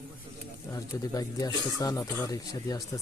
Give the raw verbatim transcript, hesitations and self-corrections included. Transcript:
আর যদি বাইক দিয়ে আসতে চান অথবা রিক্সা দিয়ে আসতে।